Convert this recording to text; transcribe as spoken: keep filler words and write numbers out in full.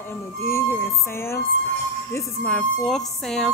I am again here in Sam's. This is my fourth Sam's.